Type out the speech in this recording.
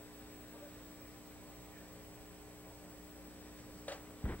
(no speech)